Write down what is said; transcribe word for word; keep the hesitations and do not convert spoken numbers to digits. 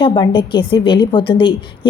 బండెక్కేసి వెళ్ళిపోతుంది.